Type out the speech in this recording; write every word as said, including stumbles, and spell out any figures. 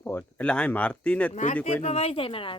એટલે આ મારતી ને કોઈ દી કોઈને. વહી જાય મારા.